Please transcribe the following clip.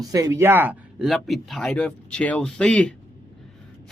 เซบีย่าและปิดท้ายด้วยเชลซี